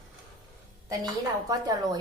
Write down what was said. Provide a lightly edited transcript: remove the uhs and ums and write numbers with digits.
ตอนนี้เราก็จะโรย